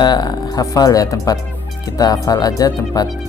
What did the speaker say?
Hafal ya tempat, kita hafal aja tempat.